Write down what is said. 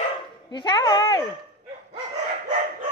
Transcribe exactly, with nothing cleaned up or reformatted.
Chị Sáu ơi.